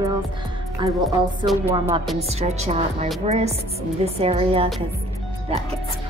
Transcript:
I will also warm up and stretch out my wrists in this area because that gets